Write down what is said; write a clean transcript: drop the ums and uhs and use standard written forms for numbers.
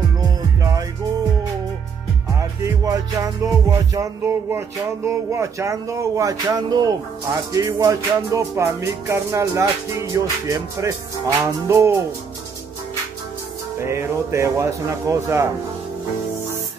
Lo traigo. Aquí guachando, guachando, guachando, guachando, guachando. Aquí guachando pa' mi carnal, aquí yo siempre ando. Pero te voy a decir una cosa.